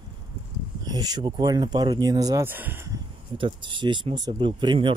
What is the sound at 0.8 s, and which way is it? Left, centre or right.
Speech, centre.